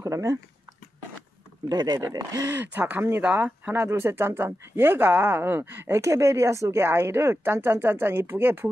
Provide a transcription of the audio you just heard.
그러면. 네네네네. 자, 갑니다. 하나, 둘, 셋, 짠짠. 얘가 에케베리아 속의 아이를 짠짠짠짠 이쁘게.